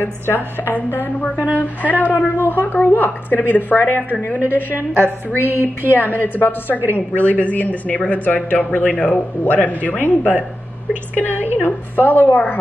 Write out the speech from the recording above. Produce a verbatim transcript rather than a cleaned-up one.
Good stuff, and then we're gonna head out on our little hot girl walk. It's gonna be the Friday afternoon edition at three P M and it's about to start getting really busy in this neighborhood, so I don't really know what I'm doing, but we're just gonna, you know, follow our heart.